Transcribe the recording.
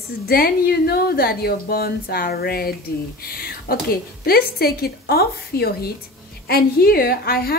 Then you know that your buns are ready. Okay, please take it off your heat. And here I have